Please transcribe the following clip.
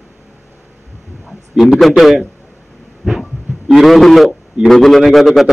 ఎందుకంటే ఈ రోజుల్లోనే కాదు, గత